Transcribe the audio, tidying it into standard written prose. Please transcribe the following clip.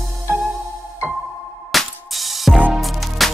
(no speech)